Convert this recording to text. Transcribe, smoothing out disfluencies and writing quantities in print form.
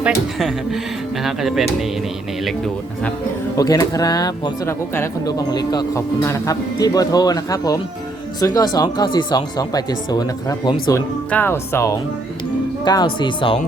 เป๊ก นะฮะก็จะเป็นนี่นี่นี่เหล็กดูดนะครับ โอเคนะครับ ผมสำหรับกุ๊กไก่และคนดูบางลิกก็ขอบคุณมากนะครับ ที่เบอร์โทรนะครับผม 0929422870 นะครับผม 092 942